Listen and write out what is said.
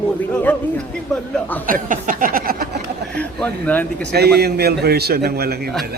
Movie ni Ate Guy. Himala. Wag na, hindi kasi naman Kayo yung male version ng Walang Himala.